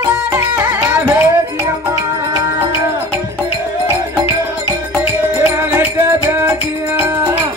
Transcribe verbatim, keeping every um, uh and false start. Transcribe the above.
பேச்சியம்மா. நெட்ட பேச்சியா.